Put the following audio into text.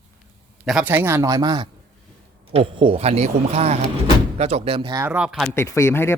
นะครับใช้งานน้อยมาก โอ้โห คันนี้คุ้มค่าครับ กระจกเดิมแท้รอบคันติดฟิล์มให้เรียบ